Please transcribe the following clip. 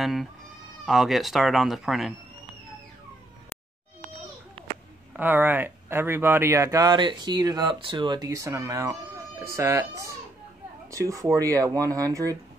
I'll get started on the printing. Alright, everybody, I got it heated up to a decent amount. It's at 240 at 100.